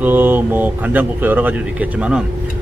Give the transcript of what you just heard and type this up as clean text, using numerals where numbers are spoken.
뭐 간장국수 여러 가지도 있겠지만은.